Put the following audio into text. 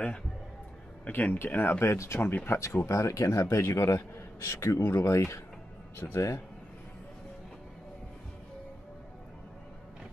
Again, getting out of bed, trying to be practical about it. Getting out of bed, you've got to scoot all the way to there.